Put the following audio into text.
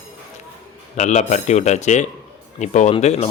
நல்லா பரட்டி விட்டாச்சு. இப்போ வந்து நம்ம.